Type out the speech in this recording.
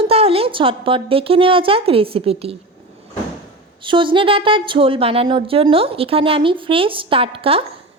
তাহলে ঝটপট দেখে নেওয়া যাক রেসিপিটি। সজনে ডাঁটার ঝোল বানানোর জন্য এখানে আমি ফ্রেশ টাটকা